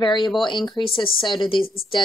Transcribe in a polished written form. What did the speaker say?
Variable increases, so do these.